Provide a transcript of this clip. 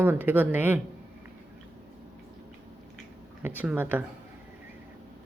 하면 되겠네. 아침마다.